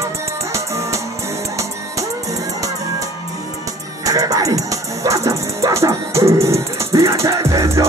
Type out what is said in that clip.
Everybody, go up, go up. We are telling them.